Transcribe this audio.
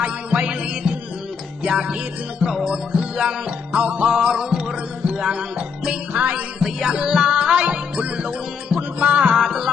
ไว้นิด อย่าคิดโกรธเคือง เอาพอรู้เรื่อง ไม่ให้เสียหลาย คุณลุงคุณป้า